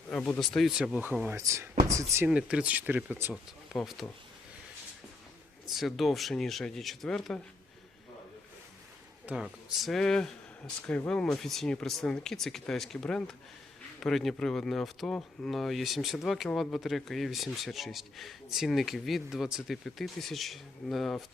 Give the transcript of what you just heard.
Або достаються, або ховаються. Це цінник 34 500 по авто. Це довше, ніж ID 4. Так, це Skywell, ми офіційні представники, це китайський бренд. Передньоприводне авто на є 72 кВт батарейка, є 86. Цінники від 25 тисяч на авто.